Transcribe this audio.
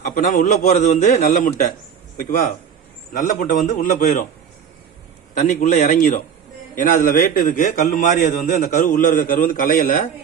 அப்போ நம்ம உள்ளே போகிறது வந்து நல்ல முட்டை, ஓகேவா? நல்ல முட்டை வந்து உள்ளே போயிடும், தண்ணிக்குள்ளே இறங்கிரும். ஏன்னா அதில் வெயிட் இருக்குது, கல் மாதிரி அது வந்து அந்த கரு உள்ளே இருக்க கரு வந்து கலையலை.